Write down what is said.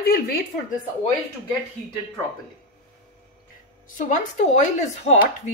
We'll wait for this oil to get heated properly. So once the oil is hot,